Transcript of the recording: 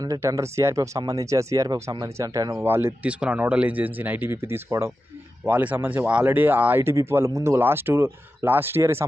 అంటే tender CRPF సంబంధించి, ఆ సిఆర్పిఎఫ్ సంబంధించిన టెండర్ వాళ్ళు తీసుకున్న నోడల్ ఏజెన్సీని ఐటీబీపీ తీసుకోవడం, వాళ్ళకి సంబంధించి ఆల్రెడీ ఆ ఐటీబీపీ వాళ్ళు ముందు లాస్ట్ ఇయర్.